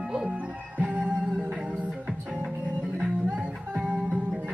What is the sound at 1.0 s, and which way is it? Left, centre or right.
Music, right.